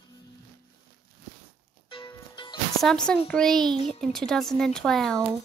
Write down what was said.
Samsung 3 in 2012.